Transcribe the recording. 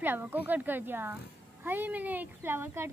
Flower को cut कर दिया। हाँ, ये मैंने एक फ्लावर कट।